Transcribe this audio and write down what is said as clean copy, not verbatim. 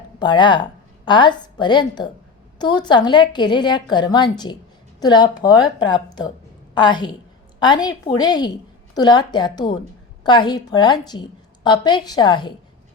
बाळा, आजपर्यंत तू चांगल्या केलेल्या कर्मांचे तुला फळ प्राप्त आहे आणि पुढेही तुला त्यातून काही फळांची अपेक्षा आहे.